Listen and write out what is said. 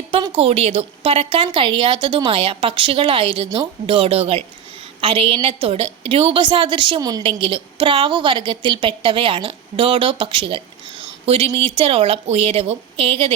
വലിപ്പം കൂടിയതും പറക്കാൻ കഴിയാത്തതുമായ പക്ഷികളായിരുന്നു ഡോഡോകൾ. അരയന്നത്തോട് രൂപസാദൃശ്യമുണ്ടെങ്കിലും പ്രാവ് വർഗത്തിൽപ്പെട്ടവയാണ് ഡോഡോ പക്ഷികൾ. 1 മീറ്ററോളം ഉയരവും ഏകദേശം.